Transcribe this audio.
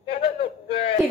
Never look, girl.